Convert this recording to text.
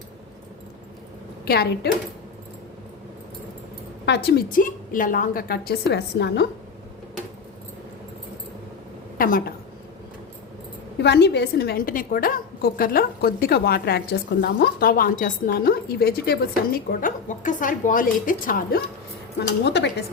Carrot, పచ్చిమిర్చి ఇలా లాంగ్గా cut చేసి వేస్తున్నాను. టమాటా. ఇవన్నీ వేసిన వెంటనే కూడా కుక్కర్లో కొద్దిగా వాటర్ యాడ్ చేసుకుందాము. స్టవ్ ఆన్ చేస్తున్నాను. ఈ వెజిటేబుల్స్ అన్నీ కూడా ఒక్కసారి బాయిల్ అయితే చాలు. మనం మూత పెట్టేసి.